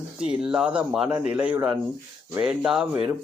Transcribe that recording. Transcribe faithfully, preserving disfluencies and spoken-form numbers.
திருப்தி இல்லாத மனநிலையுடன் வேண்டா வெறுப்பு.